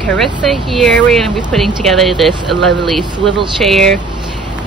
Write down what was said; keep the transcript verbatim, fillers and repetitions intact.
Carissa here. We're gonna be putting together this lovely swivel chair.